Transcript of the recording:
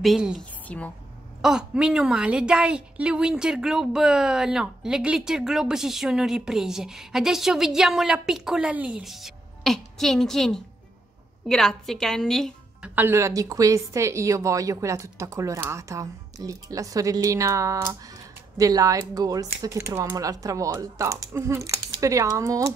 Bellissimo. Oh, meno male, dai, le Winter Globe, no, le Glitter Globe si sono riprese. Adesso vediamo la piccola Lils. Tieni, tieni. Grazie, Candy. Allora, di queste io voglio quella tutta colorata. Lì, la sorellina della Air Goals che trovammo l'altra volta. Speriamo.